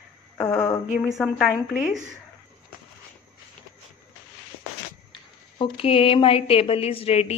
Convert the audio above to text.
Give me some time, please. Okay, my table is ready.